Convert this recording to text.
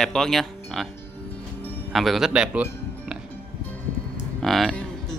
Đẹp các bác nhá. Đấy. Hàng về còn rất đẹp luôn. Đấy.